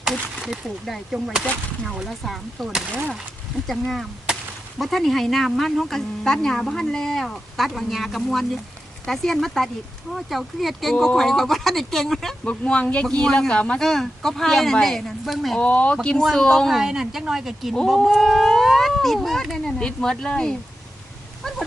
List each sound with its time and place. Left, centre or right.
0.0 s a woman's voice: centre
12.5 s speech: centre
13.8 s a woman's voice: centre
15.5 s speech: left
16.0 s a woman's voice: centre
16.7 s a woman's voice: centre